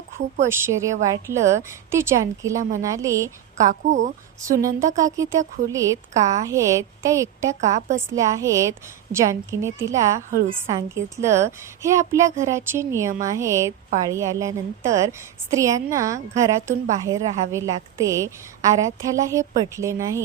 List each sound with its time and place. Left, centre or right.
0.4 s a woman's voice: centre
3.8 s a woman's voice: right
4.4 s a woman's voice: centre
7.6 s a woman's voice: right
7.9 s a woman's voice: centre